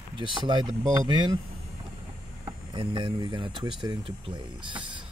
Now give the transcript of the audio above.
Just slide the bulb in, and then we're gonna twist it into place.